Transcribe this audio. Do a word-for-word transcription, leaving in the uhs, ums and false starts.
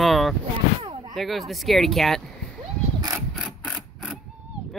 Aw. There goes the scaredy cat.